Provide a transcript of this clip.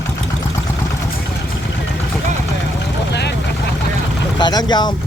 แต่ต้องยอม